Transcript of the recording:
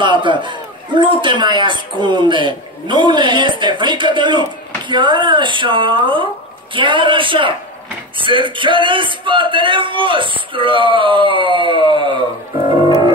Dată. Nu te mai ascunde. Nu ne este frică de lup. Chiar așa? Chiar așa. Sunt chiar în spatele vostru.